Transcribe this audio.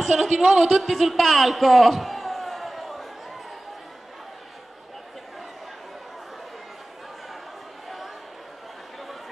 Sono di nuovo tutti sul palco.